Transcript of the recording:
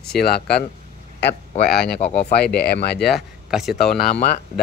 Silakan add WA-nya Kokofai, DM aja, kasih tahu nama.